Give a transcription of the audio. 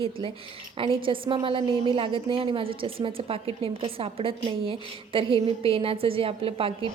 घेतलं आहे. आणि चष्मा मला नेहमी लागत नाही आणि माझं चष्म्याचं पाकिट नेमकं सापडत नाही आहे, तर हे मी पेनाचं जे आपलं पाकिट.